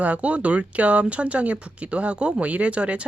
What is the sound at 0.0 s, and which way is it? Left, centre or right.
Speech, right.